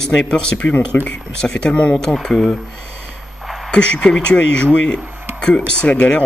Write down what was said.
Sniper, c'est plus mon truc. Ça fait tellement longtemps que je suis plus habitué à y jouer que c'est la galère.